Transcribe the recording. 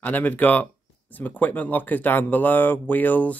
And then we've got some equipment lockers down below, wheels.